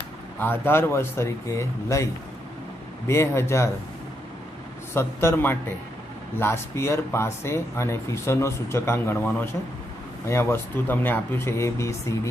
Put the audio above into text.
આધાર વર્ષ તરીકે લઈ 2017 માટે લાસ્પિયર, પાસે અને ફિશરનો સૂચકાંક ગણવાનો છે. અહીંયા વસ્તુ તમને આપ્યું છે ABCD.